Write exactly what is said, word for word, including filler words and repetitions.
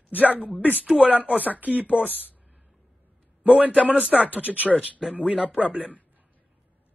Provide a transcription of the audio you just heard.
Jah bestowed on us and keep us. But when time I start touch the church, then we in a problem.